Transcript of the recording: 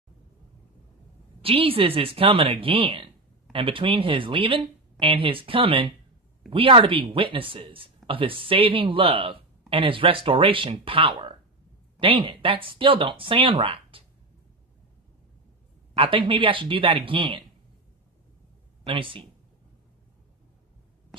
Jesus is coming again, and between his leaving and his coming, we are to be witnesses of his saving love and his restoration power. Dang it, that still don't sound right. I think maybe I should do that again. Let me see.